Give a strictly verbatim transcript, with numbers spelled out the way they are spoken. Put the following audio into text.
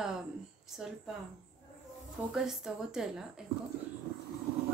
ಸ್ವಲ್ಪ ಫೋಕಸ್ ತಗೋತಾ ಇಲ್ಲ ಯಾಕೋ.